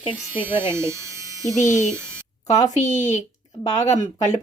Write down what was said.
Stirrer అండి. ఇది coffee బాగా.